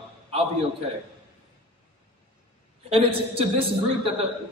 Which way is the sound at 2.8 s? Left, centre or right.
Right.